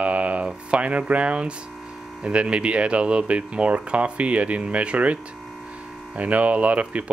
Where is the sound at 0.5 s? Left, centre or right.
Right.